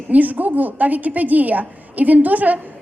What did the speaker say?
Ніж Google та Вікіпедія. І він дуже